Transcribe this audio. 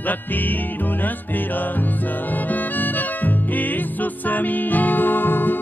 Latir una esperanza, esos amigos.